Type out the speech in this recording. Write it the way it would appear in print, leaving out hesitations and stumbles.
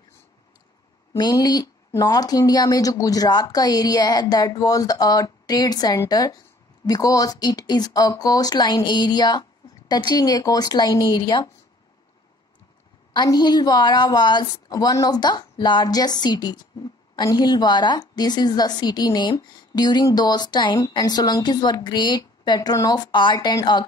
Mainly North India में जो गुजरात का area है, that was a trade center because it is a coastline area, touching a coastline area. Anhilwara was one of the largest city. Anhilwara, this is the city name during those time, and Solankis were great patron of art and